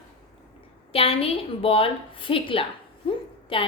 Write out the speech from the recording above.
त्याने बॉल फेकला.